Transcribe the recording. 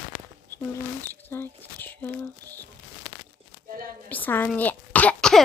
Şimdi birazcık daha şöyle olsun. Bir saniye.